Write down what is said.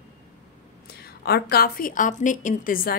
और काफ़ी आपने इंतज़ार।